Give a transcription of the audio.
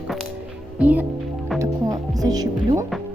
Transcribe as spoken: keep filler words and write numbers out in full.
І тако зачіплю.